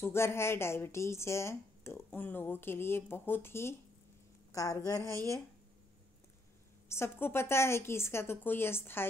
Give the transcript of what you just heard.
Sugar है, diabetes है, तो उन लोगों के लिए बहुत ही कारगर है ये। सबको पता है कि इसका तो कोई अस्थायी।